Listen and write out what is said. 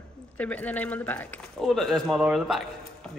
They've written their name on the back. Oh, look, there's my lorry at the back.